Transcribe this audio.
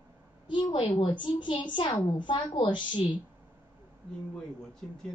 因为我今天下午发过誓。因为我今天。